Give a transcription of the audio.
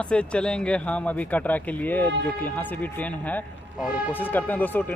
से चलेंगे हम अभी कटरा के लिए, जो कि यहाँ से भी ट्रेन है, और कोशिश करते हैं दोस्तों।